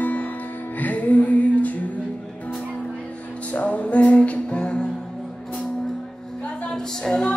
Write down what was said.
Hey Jude, don't make it bad. Take